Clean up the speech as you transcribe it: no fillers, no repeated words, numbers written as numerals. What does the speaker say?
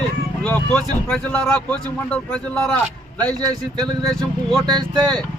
కోసిగి ప్రజలారా, కోసిగి మండల ప్రజలారా, దయచేసి తెలుగుదేశంకు ఓటేస్తే.